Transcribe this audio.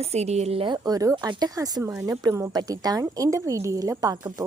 சீரியலில் ஒரு அட்டகாசமான ப்ரோமோ பற்றி தான் இந்த வீடியோவில் பார்க்க போகிறோம்.